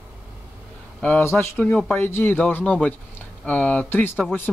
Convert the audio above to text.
Значит, у него, по идее, должно быть 308.